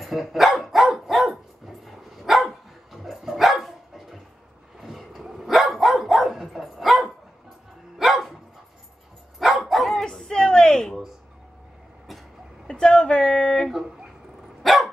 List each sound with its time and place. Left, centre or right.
0.0 s dog: centre
9.4 s dog: centre
12.6 s a sound: centre
14.6 s dog: centre